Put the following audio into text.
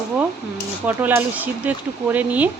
পটল আলু সিদ্ধ একটু করে নিয়ে।